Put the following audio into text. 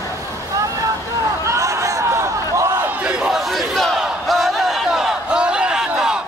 Antifascista! Alerta! Alerta!